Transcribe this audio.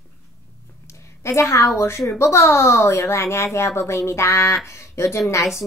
大家好，我是波波。여러분 안녕하세요, 보보입니다. 요즘 날씨.